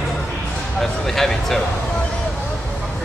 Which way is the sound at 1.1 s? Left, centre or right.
Centre.